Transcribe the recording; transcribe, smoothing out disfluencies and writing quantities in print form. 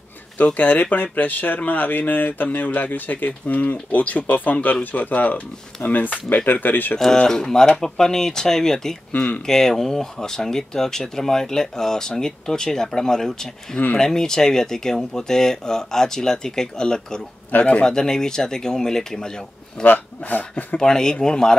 તો ક્યારે પણ એ પ્રેશરમાં આવીને તમને એવું લાગ્યું છે કે હું ઓછું પરફોર્મ કરું છું અથવા મીન્સ બેટર કરી શકું છું? મારા પપ્પાની ઈચ્છા એવી હતી કે હું સંગીત ક્ષેત્રમાં, એટલે સંગીત તો છે જ, આપણામાં રહ્યું છે, પણ એમની ઈચ્છા એવી હતી કે હું પોતે આ ચીલાથી કંઈક અલગ કરું. મારા ફાધરને એવી ઈચ્છા હતી કે હું મિલિટરીમાં જાઉં. વાહ. હા, પણ એ ગુણ મારા